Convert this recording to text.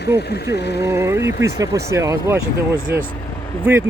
І після посіву. Ось бачите, ось здесь видно.